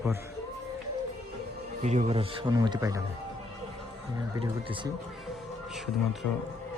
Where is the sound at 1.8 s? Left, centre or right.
Right.